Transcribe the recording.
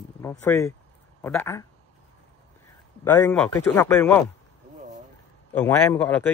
Nó phê, nó đã. Đây anh bảo cây chuỗi ngọc đây đúng không? Đúng rồi. Ở ngoài em gọi là cây.